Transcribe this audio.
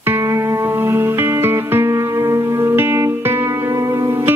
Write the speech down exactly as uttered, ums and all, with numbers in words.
(no speech)